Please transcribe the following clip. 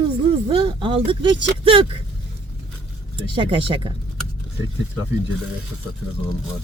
Hızlı hızlı aldık ve çıktık. Şaka şaka. Tek tek rafı inceleme fırsatınız olmadı.